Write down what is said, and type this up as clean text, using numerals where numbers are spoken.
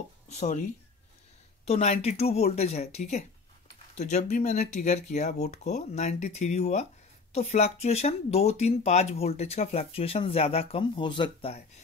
Sorry, तो 92 voltage है, ठीक है। तो जब भी मैंने ट्रिगर किया बोर्ड को 93 हुआ, तो फ्लक्चुएशन 2, 3, 5 वोल्टेज का फ्लक्चुएशन ज़्यादा कम हो सकता है।